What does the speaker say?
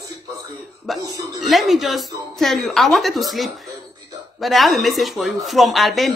But let me just tell you, I wanted to sleep, but I have a message for you from Albert.